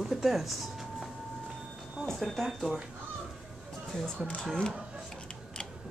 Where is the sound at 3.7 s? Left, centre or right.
Centre.